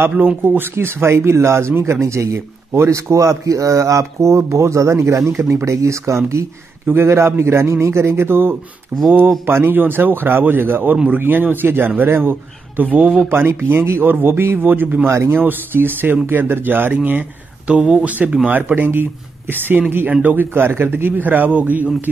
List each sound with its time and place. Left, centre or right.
0.1 s speech: right
0.5 s speech: right
13.3 s speech: right
15.0 s speech: right
15.3 s speech: right